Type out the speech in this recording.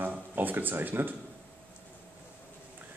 Aufgezeichnet.